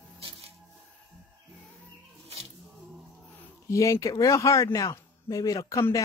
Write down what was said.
Yank it real hard now. Maybe it'll come down.